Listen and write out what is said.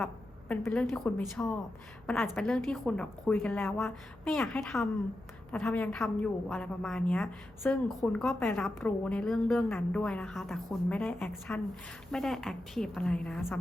แบบเป็นเรื่องที่คุณไม่ชอบ มันอาจจะเป็นเรื่องที่คุณแบบคุยกันแล้วว่า ไม่อยากให้ทำแต่ทำยังทำอยู่อะไรประมาณนี้ซึ่งคุณก็ไปรับรู้ในเรื่องเรื่องนั้นด้วยนะคะ แต่คุณไม่ได้action ไม่ได้active อะไรนะ